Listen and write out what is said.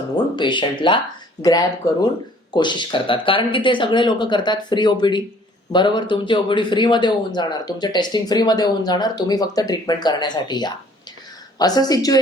बनवून पेशंटला ग्रॅब करून कोशिश करतात, कारण की ते सगळे लोक करतात फ्री ओपीडी, बरोबर? तुमची ओपीडी फ्रीमध्ये होऊन जाणार, तुमचे टेस्टिंग फ्रीमध्ये होऊन जाणार, तुम्ही फक्त ट्रीटमेंट करण्यासाठी या. असं सिच्युएशन.